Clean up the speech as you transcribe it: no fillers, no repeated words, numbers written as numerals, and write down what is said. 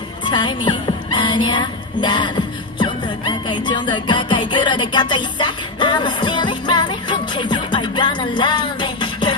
타임이 아니야. 난 좀 더 가까이, 좀 더 가까이. 그러다 갑자기 싹 I'ma steal it. 맘을 훔쳐. You are gonna love me.